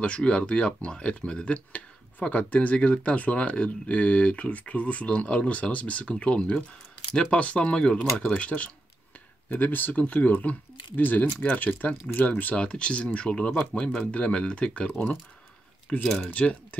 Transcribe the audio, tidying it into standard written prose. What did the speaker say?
Uyardı, yapma etme dedi. Fakat denize girdikten sonra tuzlu sudan arınırsanız bir sıkıntı olmuyor. Ne paslanma gördüm arkadaşlar, ne de bir sıkıntı gördüm. Dizel'in gerçekten güzel bir saati, çizilmiş olduğuna bakmayın. Ben Dremel'le tekrar onu güzelce